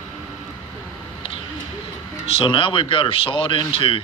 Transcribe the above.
So now we've got her sawed into